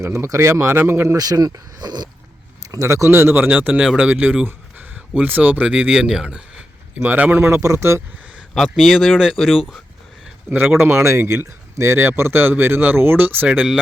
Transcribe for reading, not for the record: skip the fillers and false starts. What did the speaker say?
നമുക്കറിയാം, മാരാമൺ കൺവെൻഷൻ നടക്കുന്നു എന്ന് പറഞ്ഞാൽ തന്നെ അവിടെ വലിയൊരു ഉത്സവ പ്രതീതി തന്നെയാണ്. ഈ മാരാമൺ മണപ്പുറത്ത് ആത്മീയതയുടെ ഒരു നിറകുടമാണ് എങ്കിൽ നേരെ അപ്പുറത്ത് അത് വരുന്ന റോഡ് സൈഡെല്ലാം.